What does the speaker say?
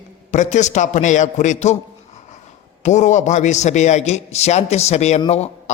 ಪ್ರತಿಷ್ಠಾಪನೆಯ ಕುರಿತು ಪೂರ್ವಭಾವಿ ಸಭೆಯಾಗಿ ಶಾಂತಿ ಸಭೆಯನ್ನು.